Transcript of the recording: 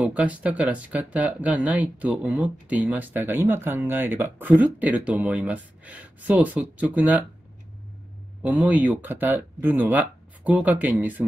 を犯したから仕方がないと思っていましたが、今考えれば狂ってると思います。そう率直な思いを語るのは、福岡県に住む。